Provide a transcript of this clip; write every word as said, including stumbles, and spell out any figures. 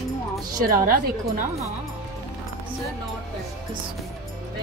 शरारा देखो ना। हाँ। Sir, not.